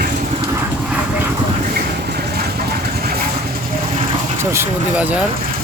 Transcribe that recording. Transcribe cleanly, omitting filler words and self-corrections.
চরসুবুদ্ধি বাজার।